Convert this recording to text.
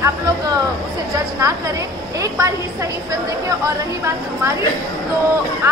आप लोग उसे जज ना करें, एक बार ही सही फिल्म देखें। और रही बात हमारी, तो।